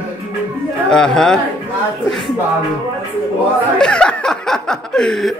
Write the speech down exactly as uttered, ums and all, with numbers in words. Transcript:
Uh-huh.